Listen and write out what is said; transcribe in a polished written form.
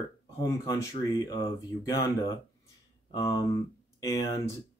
Home country of Uganda. And